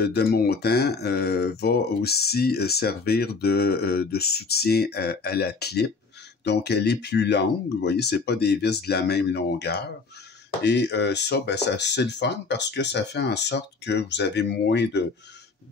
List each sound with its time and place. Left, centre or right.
0.0 s speech: left